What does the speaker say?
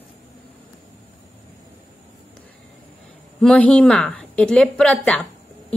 મહિમા એટલે પ્રતાપ.